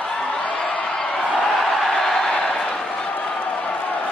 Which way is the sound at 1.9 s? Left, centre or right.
Centre.